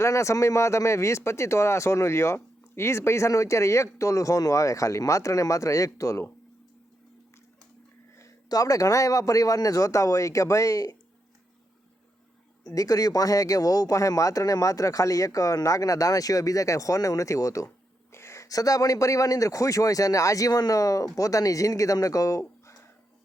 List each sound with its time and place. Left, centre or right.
0.0 s speech: left
8.4 s speech: left
12.7 s speech: left